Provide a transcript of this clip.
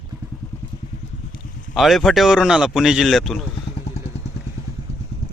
आळेफाट्यावरून आला, पुणे जिल्ह्यातून.